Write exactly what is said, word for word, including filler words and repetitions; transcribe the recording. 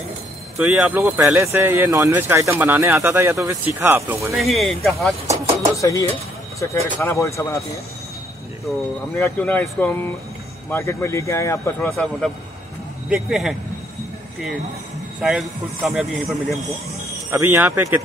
तो ये आप लोगों को पहले से ये नॉनवेज का आइटम बनाने आता था या तो फिर सीखा आप लोगों ने? नहीं, इनका हाथ शुरू सही है, अच्छा खैर खाना बहुत अच्छा बनाती हैं। तो हमने कहा क्यों ना इसको हम मार्केट में लेके आए, आपका थोड़ा सा मतलब देखते हैं कि शायद कुछ कामयाबी यहीं पर मिले हमको। अभी यहाँ पे कितने?